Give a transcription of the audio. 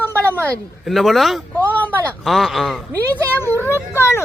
கோவம்பழம் மாதிரி. என்ன பழம்? கோவம்பழம். ஆ ஆ. மீசைய முறுக்கணும்.